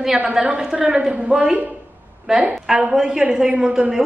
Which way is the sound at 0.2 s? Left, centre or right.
Right.